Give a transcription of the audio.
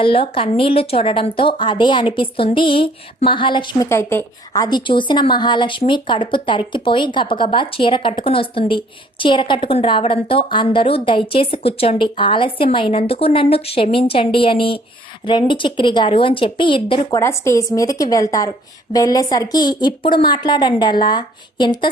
కన్నీళ్లు చూడడంతో అదే అనిపిస్తుంది మహాలక్ష్మికైతే. అది చూసిన మహాలక్ష్మి కడుపు తరికిపోయి గబగబా చీర కట్టుకుని వస్తుంది. చీర కట్టుకుని రావడంతో అందరూ దయచేసి కూర్చోండి, ఆలస్యమైనందుకు నన్ను క్షమించండి అని, రండి చక్రి గారు అని చెప్పి ఇద్దరు కూడా స్టేజ్ మీదకి వెళ్తారు. వెళ్ళేసరికి ఇప్పుడు మాట్లాడండి అలా, ఎంత